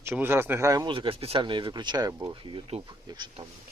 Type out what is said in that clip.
Чому зараз не грає музика? Спеціально її виключаю, бо YouTube, якщо там.